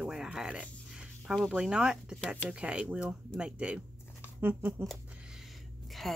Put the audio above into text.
The way I had it. Probably not, but that's okay. We'll make do. Okay.